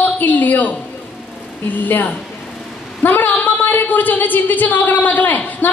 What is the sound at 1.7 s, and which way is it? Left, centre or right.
A woman's voice, left.